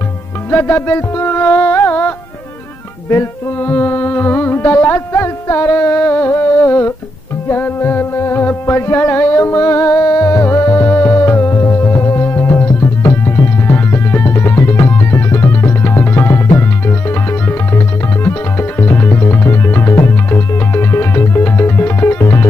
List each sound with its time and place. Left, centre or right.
0.5 s music: left